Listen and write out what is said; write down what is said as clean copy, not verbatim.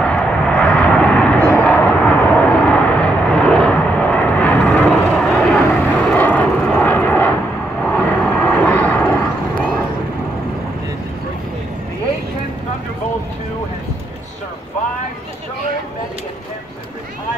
The A-10 Thunderbolt II has survived so many attempts at retirement.